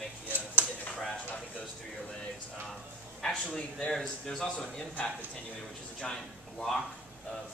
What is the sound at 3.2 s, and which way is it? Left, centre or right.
A man's voice, centre.